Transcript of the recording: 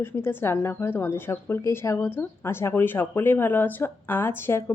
সুস্মিতাস রান্নাঘরে তোমাদের সকলকেই স্বাগত। আশা করি সকলেই ভালো আছো। আজ শেয়ার।